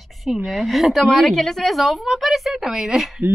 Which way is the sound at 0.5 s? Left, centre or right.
Centre.